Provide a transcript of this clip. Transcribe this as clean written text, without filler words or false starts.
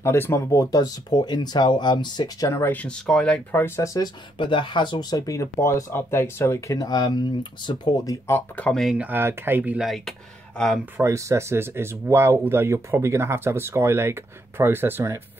Now this motherboard does support Intel 6th generation Skylake processors, but there has also been a BIOS update so it can support the upcoming Kabylake processors as well, although you're probably going to have to have a Skylake processor in it.